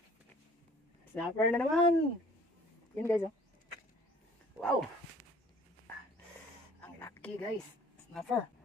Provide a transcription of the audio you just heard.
Snapper na naman. Yan guys, oh. Wow. Ang laki guys. Snapper.